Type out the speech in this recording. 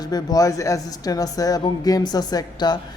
Voice assistant আছে এবং games আছে একটা।